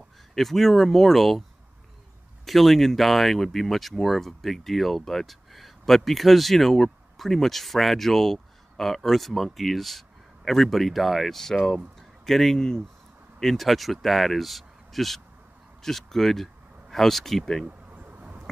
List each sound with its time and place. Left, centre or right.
0.3 s speech: centre
2.4 s speech: centre
17.6 s a sound: right